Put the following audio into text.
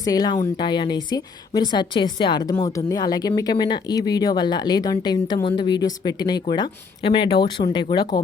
ఎలా ఉంటాయి అనేసి మీరు సెర్చ్ చేస్తే అర్థమవుతుంది. అలాగే మీకు ఏమైనా ఈ వీడియో వల్ల లేదంటే ఇంతకుముందు వీడియోస్ పెట్టినవి కూడా ఏమైనా డౌట్స్ ఉంటే కూడా.